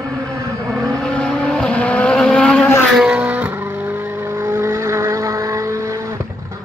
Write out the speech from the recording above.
(no speech)